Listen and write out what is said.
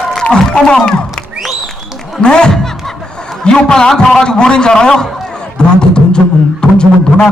아, 어머, 어머. 네? 이 오빠 나한테 와가지고 뭐랬는지 알아요? 너한테 돈 주면 노나.